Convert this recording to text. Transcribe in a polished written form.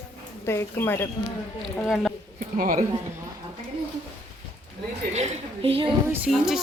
തേക്ക് മരം അത് കണ്ടോ? അയ്യോ, സീറ്റ്.